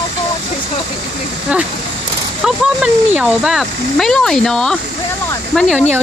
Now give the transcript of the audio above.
ข้าวโพดมันเหนียวแบบไม่อร่อยเนาะ ไม่อร่อย มันเหนียวเหนียว。